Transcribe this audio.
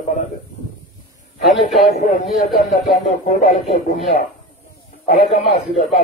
Bala de. Hani kaafiroo, niŋ i ye danna tambi kuu baa le ke duniyaa, Ala ka masiiba baa